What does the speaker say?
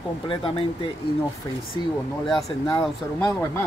Completamente inofensivos, no le hacen nada a un ser humano. Es más,